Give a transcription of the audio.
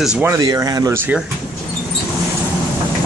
This is one of the air handlers here.